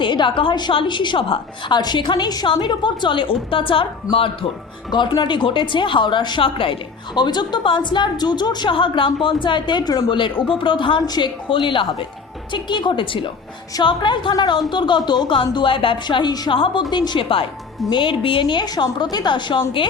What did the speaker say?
ডাকা হয় সালিশি সভা, আর সেখানেই স্বামীর উপর চলে অত্যাচার, মারধর। ঘটনাটি ঘটেছে হাওড়ার সাঁকরাইলে। অভিযুক্ত পাঁচলার জুজুর সাহা গ্রাম পঞ্চায়েতের তৃণমূলের উপপ্রধান শেখ খলিল আহমেদ। ঠিক কী ঘটেছিল? সাঁকরাইল থানার অন্তর্গত কান্দুয়ায় ব্যবসায়ী শাহাবুদ্দিন সেপাই মেয়ের বিয়ে নিয়ে সম্প্রতি তার সঙ্গে